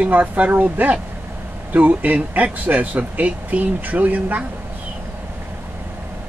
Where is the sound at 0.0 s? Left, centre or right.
Right.